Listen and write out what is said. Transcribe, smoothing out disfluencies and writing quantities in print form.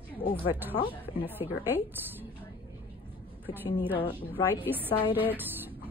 Over top in a figure eight. Put your needle right beside it.